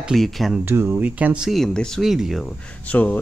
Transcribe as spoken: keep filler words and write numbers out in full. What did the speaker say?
You can do, we can see in this video. So.